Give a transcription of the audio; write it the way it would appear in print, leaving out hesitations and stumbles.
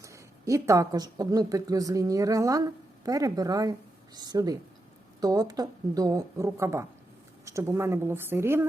І також одну петлю з лінії реглана перебираю сюди, тобто до рукава, щоб у мене було все рівно.